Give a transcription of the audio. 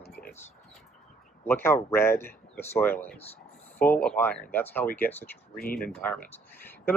Is. Look how red the soil is, full of iron. That's how we get such green environments. Then